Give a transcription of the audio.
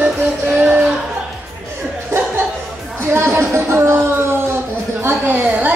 Silakan duduk. Oke.